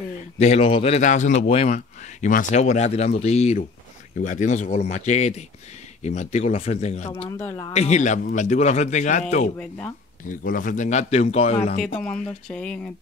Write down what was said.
Desde los hoteles estaba haciendo poemas y Maceo por allá tirando tiros y batiéndose con los machetes y Martí con la frente en alto. Tomando helado. Y Martí con la frente en alto. ¿Verdad? Con la frente en alto y un caballo blanco. Martí tomando che en el